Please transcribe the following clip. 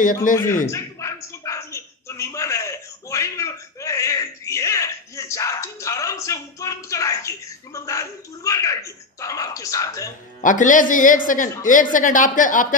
अखिलेश जी। अक्षय कुमार उसको गा दिए तो नीमन है। वही ये जाति धर्म से ऊपर उठकर आइए, ईमानदारी पूर्वक आइए तो हम आपके साथ हैं। अखिलेश जी एक सेकंड, एक सेकंड, आपके।